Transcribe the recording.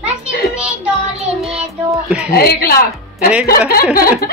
बस इतने दो लेने हैं, दो। 1 लाख। 1 लाख।